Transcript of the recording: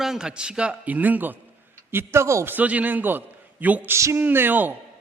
가치가 있는 것, 있다가 없어지는 것, 욕심내어.